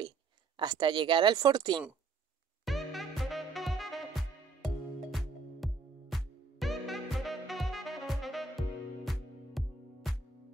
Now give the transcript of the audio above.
Hasta llegar al Fortín.